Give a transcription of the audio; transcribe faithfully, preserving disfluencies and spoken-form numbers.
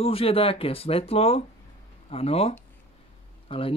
Už je dajaké svetlo, áno, ale